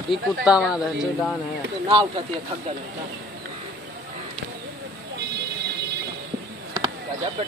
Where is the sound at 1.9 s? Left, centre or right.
Centre.